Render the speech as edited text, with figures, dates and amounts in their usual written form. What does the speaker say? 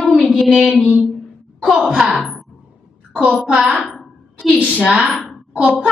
Mingine ni kopa, kopa, kisha kopa.